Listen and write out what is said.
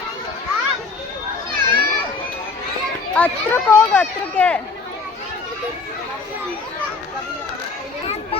ಹತ್ರಕ್ಕೆ ಹೋಗು, ಹತ್ರಕ್ಕೆ.